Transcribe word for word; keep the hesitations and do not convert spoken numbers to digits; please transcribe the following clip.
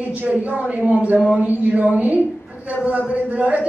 جریان امام زمانی ایرانی حتی در برابر ولایت.